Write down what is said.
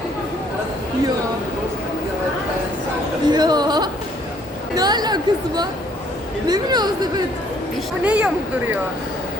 Yo. Yo. Ne alakası var? Ne münasebet? Bu ne yamuk duruyor?